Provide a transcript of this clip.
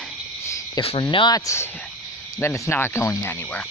If we're not, then it's not going anywhere.